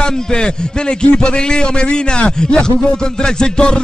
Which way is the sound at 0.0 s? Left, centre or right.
Left.